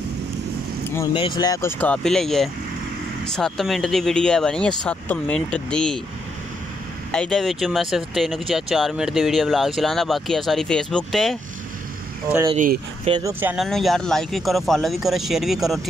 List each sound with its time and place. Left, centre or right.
0.9 s speech: centre
7.1 s speech: centre
12.4 s speech: right
13.1 s speech: centre